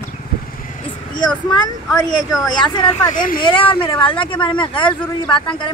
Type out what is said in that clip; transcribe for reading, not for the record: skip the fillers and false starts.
ये उस्मान और ये जो यासिर अरफात है, मेरे और मेरे वालदा के बारे में गैर ज़रूरी बातें करें।